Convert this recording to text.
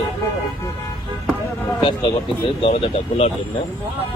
চেষ্টা করতেছে দরজাটা খোলার জন্য।